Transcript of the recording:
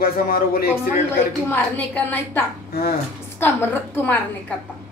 कैसा मारो बोले एक्सीडेंट करके? को मारने का नहीं था. उसका मर्द को मारने का था.